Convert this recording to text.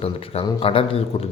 வந்துட்டு இருக்காங்க. கண்டனத்தில்.